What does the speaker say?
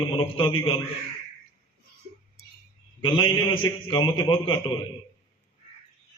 منکھتا دی گل۔ گلاں ہی نیں ویسے، کم تے بہت گھٹ ہو رہیا۔